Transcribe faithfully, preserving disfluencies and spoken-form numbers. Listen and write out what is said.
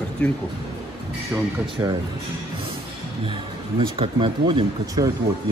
Картинку, что он качает. Значит, как мы отводим, качают вот.